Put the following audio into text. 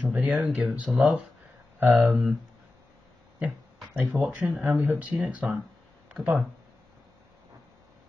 Video and give it some love. Yeah, thank you for watching, and we hope to see you next time. Goodbye.